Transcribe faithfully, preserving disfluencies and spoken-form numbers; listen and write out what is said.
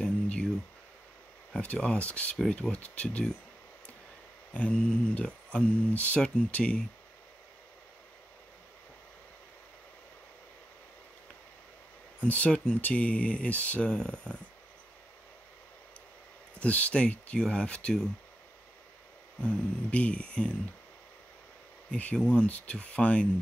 And you have to ask Spirit what to do. And uncertainty, uncertainty is uh, the state you have to um, be in if you want to find.